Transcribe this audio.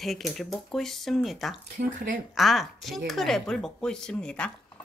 대게를 먹고 있습니다. 킹크랩. 아, 킹크랩을 먹고 있습니다.